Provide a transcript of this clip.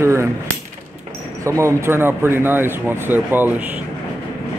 And some of them turn out pretty nice once they're polished.